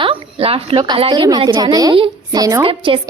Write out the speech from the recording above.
లాస్ట్లో అలాగే మన ఛానల్ని నేను.